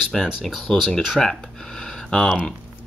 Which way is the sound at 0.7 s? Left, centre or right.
Centre.